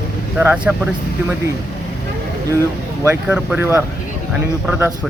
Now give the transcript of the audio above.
तर अशा परिस्थितीमध्ये वायकर परिवार आणि विप्रदास.